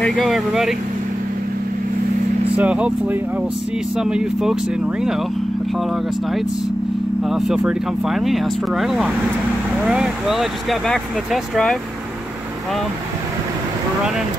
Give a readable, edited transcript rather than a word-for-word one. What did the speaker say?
There you go, everybody. So hopefully I will see some of you folks in Reno at Hot August Nights. Feel free to come find me, ask for a ride along. All right, well, I just got back from the test drive. We're running